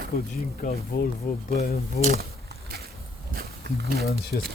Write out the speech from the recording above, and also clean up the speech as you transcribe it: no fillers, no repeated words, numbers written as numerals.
Kodzinka, Volvo, BMW. Tiguan się.